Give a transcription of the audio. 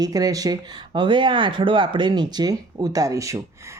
રહેશે. હવે આ આઠડો આપણે નીચે ઉતારીશું.